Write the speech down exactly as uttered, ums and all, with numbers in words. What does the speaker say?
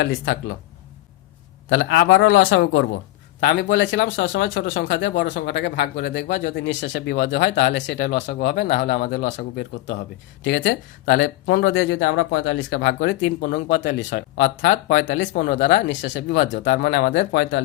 থাকলো। তাহলে আবারও লসাগু করব। তা আমি বলেছিলাম সবসময় ছোট সংখ্যা দিয়ে বড় সংখ্যাটাকে ভাগ করে দেখবা, যদি নিঃশেষে বিভাজ্য হয় তাহলে সেটা লসাগু হবে, না হলে আমাদের লসাগু বের করতে হবে, ঠিক আছে? তাহলে পনেরো দিয়ে যদি আমরা পঁয়তাল্লিশকে ভাগ করি তিন পনেরো পঁয়তাল্লিশ হয়, অর্থাৎ পঁয়তাল্লিশ পনেরো দ্বারা নিঃশেষে বিভাজ্য, তার মানে আমাদের পঁয়তাল্লিশ।